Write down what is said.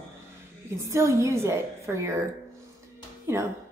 You can still use it for your, you know,